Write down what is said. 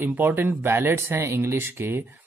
Important ballets हैं English के।